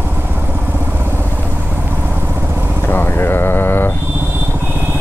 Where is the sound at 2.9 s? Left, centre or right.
Left.